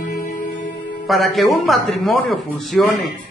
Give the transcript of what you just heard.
Para que un matrimonio funcione,